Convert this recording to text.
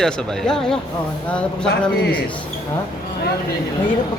Seryoso ba yan? Yeah. Oo, napag-usapan namin ni Mrs. Ha? Mahirap.